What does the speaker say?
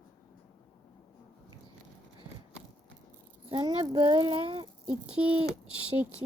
Sonra böyle iki şekil.